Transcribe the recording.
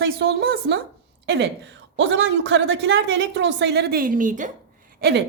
Sayısı olmaz mı? Evet. O zaman yukarıdakiler de elektron sayıları değil miydi? Evet.